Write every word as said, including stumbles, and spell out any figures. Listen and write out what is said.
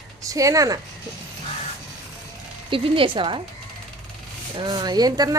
షేనానా, tiffin చేసావా? ఆ, ఏం తిన్నా?